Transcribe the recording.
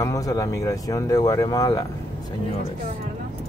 Vamos a la migración de Guatemala, señores.